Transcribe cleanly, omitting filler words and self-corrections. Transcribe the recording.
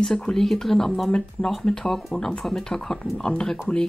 Dieser Kollege drin am Nachmittag und am Vormittag hat ein anderer Kollege.